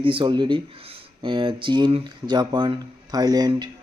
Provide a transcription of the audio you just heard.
This already. চীন, Japan, Thailand.